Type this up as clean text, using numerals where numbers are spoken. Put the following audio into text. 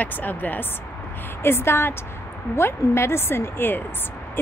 Of this is that what medicine is,